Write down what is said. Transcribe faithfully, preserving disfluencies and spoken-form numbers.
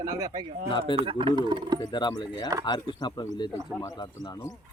నా పేరు Gudur పెద్దరామలింగయ్య, are Krishnapuram village నుంచి మాట్లాడుతున్నాను.